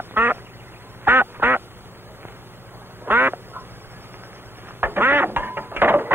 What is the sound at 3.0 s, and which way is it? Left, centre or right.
Duck, right.